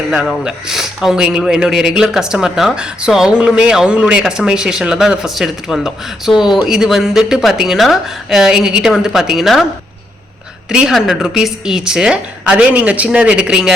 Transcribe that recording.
இருந்தாங்க. அவங்க என்னுடைய ரெகுலர் கஸ்டமர் தான். ஸோ அவங்களுமே அவங்களுடைய கஸ்டமைசேஷனில் தான் அதை ஃபஸ்ட் எடுத்துகிட்டு வந்தோம். ஸோ இது வந்துட்டு பார்த்தீங்கன்னா எங்ககிட்ட வந்து பார்த்தீங்கன்னா 300 ருபீஸ் ஈச்சு. அதே நீங்கள் சின்னது எடுக்கிறீங்க.